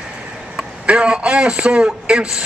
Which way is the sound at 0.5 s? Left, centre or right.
Right.